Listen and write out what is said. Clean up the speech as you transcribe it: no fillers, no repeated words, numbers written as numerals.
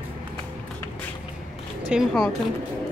Tim Horton.